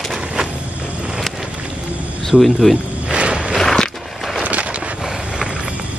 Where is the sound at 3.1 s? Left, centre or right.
Right.